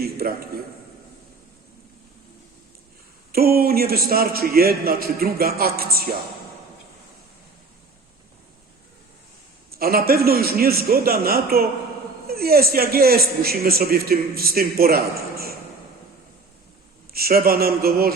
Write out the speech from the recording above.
Ich braknie. Tu nie wystarczy jedna czy druga akcja. A na pewno już nie zgoda na to, jest jak jest, musimy sobie z tym poradzić. Trzeba nam dołożyć.